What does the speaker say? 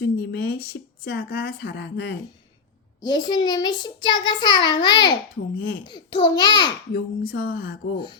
예수님의 십자가 사랑을 예수님의 십자가 사랑을 통해 통해 용서하고.